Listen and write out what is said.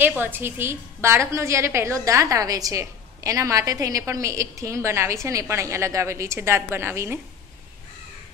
એ પછીથી બાળકનો જ્યારે પહેલો દાંત આવે છે એના માટે થઈને પણ મેં એક થીમ બનાવી છે ને એ પણ અહીંયા લગાવેલી છે દાંત બનાવીને.